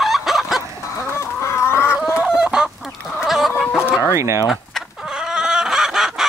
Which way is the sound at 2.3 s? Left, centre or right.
Centre.